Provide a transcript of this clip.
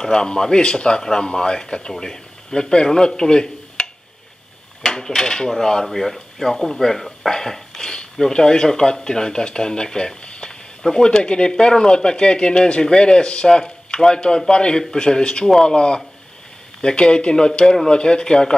Grammaa, 500 grammaa ehkä tuli. Nyt perunoit tuli, en nyt osaa suoraan arvioida, jonkun verran. No, tää on iso kattila, niin tästähän näkee. No kuitenkin niin perunoit mä keitin ensin vedessä, laitoin pari hyppysellistä suolaa ja keitin noit perunoit hetken aikaa.